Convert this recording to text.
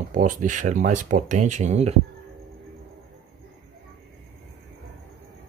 Posso deixar ele mais potente ainda.